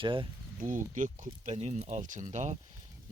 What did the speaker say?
Bu gök kubbenin altında.